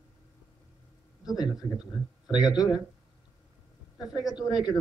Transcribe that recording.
Dov'è la fregatura? Fregatura? La fregatura è che